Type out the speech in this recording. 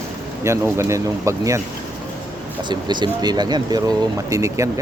Yan oh, ganyan yung bag niyan. Kasimple-simple lang yan pero matinik yan, guys.